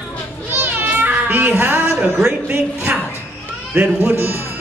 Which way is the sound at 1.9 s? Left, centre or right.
Centre.